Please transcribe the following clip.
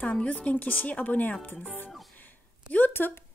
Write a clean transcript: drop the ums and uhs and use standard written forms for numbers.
Tam 100.000 kişiyi abone yaptınız. YouTube.